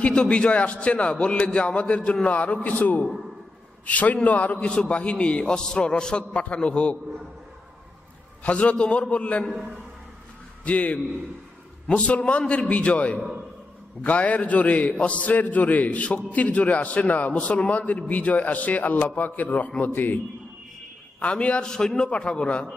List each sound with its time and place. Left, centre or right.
0.1 s a man's voice: centre
8.5 s a man's voice: left
10.6 s a man's voice: left
21.2 s a man's voice: left